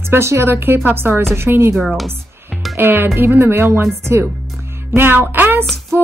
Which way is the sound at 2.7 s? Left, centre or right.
Right.